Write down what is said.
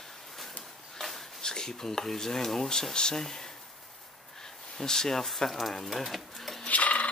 Let's keep on cruising. Hang on, what's that say? Let's see how fat I am there.